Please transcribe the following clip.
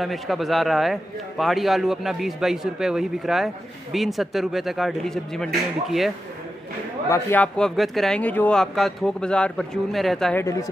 मिर्च का बाज़ार रहा है। पहाड़ी आलू अपना 20-22 रुपये वही बिक रहा है। बीन 70 रुपये तक आज ढली सब्जी मंडी में बिकी है। बाकी आपको अवगत कराएंगे जो आपका थोक बाज़ार परचून में रहता है ढली।